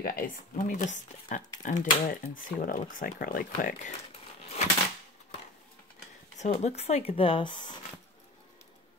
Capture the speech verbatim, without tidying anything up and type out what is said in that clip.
You guys, let me just undo it and see what it looks like really quick. So it looks like this.